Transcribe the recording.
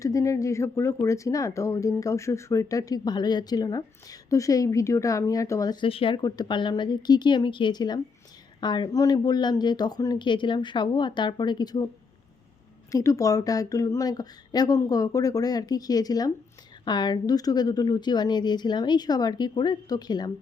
দিনের যেসবগুলো করেছি না, তো ওই দিনকে অবশ্য শরীরটা ঠিক ভালো যাচ্ছিলো না, তো সেই ভিডিওটা আমি আর তোমাদের সাথে শেয়ার করতে পারলাম না যে কী কী আমি খেয়েছিলাম। আর মনে বললাম যে তখন খেয়েছিলাম সাবু, আর তারপরে কিছু একটু পরোটা একটু মানে এরকম করে করে আর কি খেয়েছিলাম। আর দুষ্টুকে দুটো লুচি বানিয়ে দিয়েছিলাম, এই সব আর কি করে তো খেলাম।